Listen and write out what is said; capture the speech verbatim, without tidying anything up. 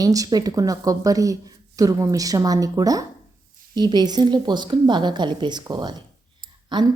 వేయించి పెట్టుకున్న కొబ్బరి తురుము మిశ్రమాన్ని కూడా ఈ బేసన్లో పోసుకుని బాగా కలిపేసుకోవాలి. అంతే.